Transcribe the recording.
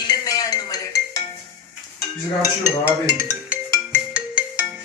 Bilinmeyen numara. Biz kaçıyor abi.